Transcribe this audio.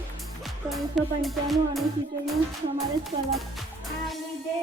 395 અનુસૂચિનો સમાવેશ કરવા. આ લીધે.